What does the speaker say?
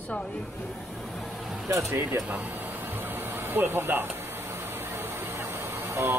要斜一点吗？不会碰到。哦。